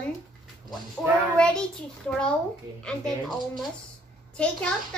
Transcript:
One is done. We're ready to throw, Okay, and then almost take out the